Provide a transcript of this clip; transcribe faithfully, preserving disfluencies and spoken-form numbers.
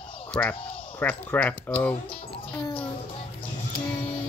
Crap, crap, crap, oh. Oh.